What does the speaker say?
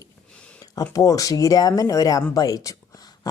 അപ്പോൾ ശ്രീരാമൻ ഒരമ്പയച്ചു.